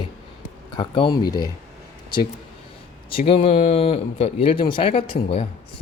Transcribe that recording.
가까운 미래. 즉 지금은 그러니까 예를 들면 쌀 같은 거야.